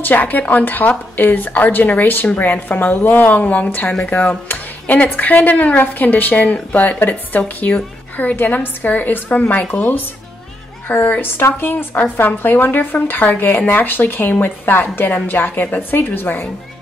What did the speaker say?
Jacket on top is Our Generation brand from a long, long time ago, and it's kind of in rough condition, but it's still cute. Her denim skirt is from Michael's. Her stockings are from Play Wonder from Target, and they actually came with that denim jacket that Sage was wearing.